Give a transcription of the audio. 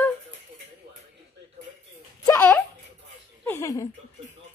Cak eh?